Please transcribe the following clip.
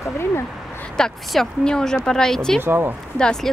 Время. Так, все, мне уже пора идти. Побежала? Да.